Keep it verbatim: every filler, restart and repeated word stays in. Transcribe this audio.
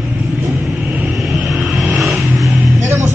Queremos.